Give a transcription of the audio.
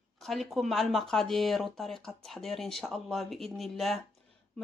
خليكم مع المقادير وطريقه التحضير ان شاء الله بإذن الله.